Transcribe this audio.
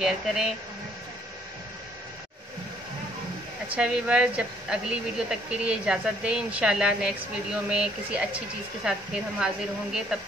Share करें। अच्छा viewers, जब अगली वीडियो तक के लिए इजाज़त दें, इंशाल्लाह नेक्स्ट वीडियो में किसी अच्छी चीज़ के साथ फिर हम हाज़िर होंगे। तब।